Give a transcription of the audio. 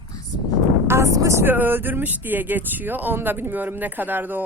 Asmış ve öldürmüş diye geçiyor. Onu da bilmiyorum ne kadar doğru.